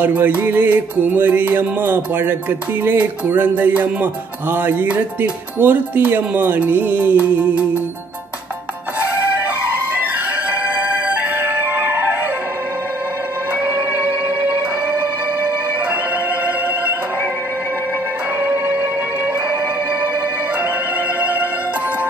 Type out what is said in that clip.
பார்வையிலே குமரியம்மா, பழக்கத்திலே குழந்தையம்மா, ஆயிரத்தில் ஒருத்தியம்மா நீ.